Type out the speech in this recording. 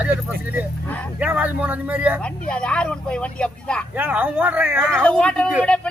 பசங்களே ஏன் வாங்கி போன அந்த மாதிரி? வண்டி அது R15 வண்டி அப்படிதான். ஏன் அவன் ஓடுறான்? ஓட்டுறவனை விட.